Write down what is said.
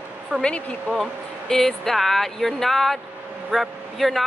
For many people is that you're not